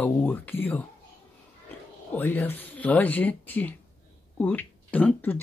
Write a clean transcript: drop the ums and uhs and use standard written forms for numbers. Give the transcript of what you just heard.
Aqui, ó. Olha só, gente, o tanto de